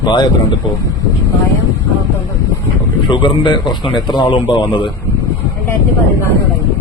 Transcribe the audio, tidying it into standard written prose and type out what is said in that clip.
പ്രായം എത്രയുണ്ട് ഇപ്പോ? പ്രായം 61. ഓക്കെ. ഷുഗറിന്റെ പ്രശ്നം എത്ര നാൾ മുമ്പാ വന്നത്? 2014 തുടങ്ങി.